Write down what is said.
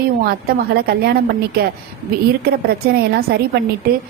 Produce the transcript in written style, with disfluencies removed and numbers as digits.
உன் அத்தை மகளை கல்யாணம் பண்ணிக்க, இருக்கிற பிரச்சனையெல்லாம் சரி பண்ணிட்டு.